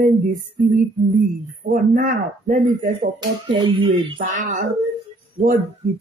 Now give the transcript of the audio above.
The Spirit lead. For now, let me first of all tell you about what the